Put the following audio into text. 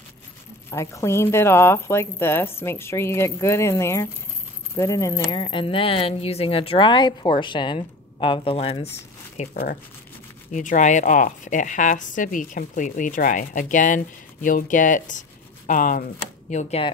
I cleaned it off like this. Make sure you get good in there, good and in there. And then using a dry portion of the lens paper, you dry it off. It has to be completely dry. Again, you'll get